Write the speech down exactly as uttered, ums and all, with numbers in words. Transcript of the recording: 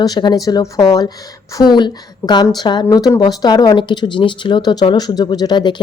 সেখানে ছিল ফল, ফুল, গামছা, নতুন বস্ত্র, আরও অনেক কিছু জিনিস ছিল। তো চলো সূর্য পুজোটা দেখে।